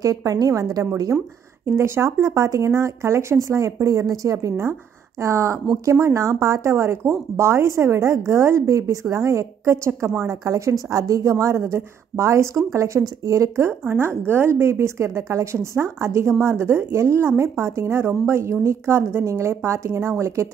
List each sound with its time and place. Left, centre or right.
0.0 s a woman's voice: right
1.7 s a woman's voice: right
13.7 s a woman's voice: right